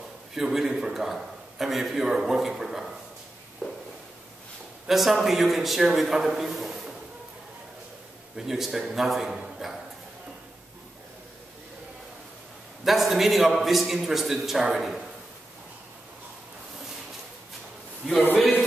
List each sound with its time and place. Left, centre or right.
0.3 s a man's voice: centre
3.6 s walk: centre
4.8 s a man's voice: centre
8.4 s a man's voice: centre
12.8 s a man's voice: centre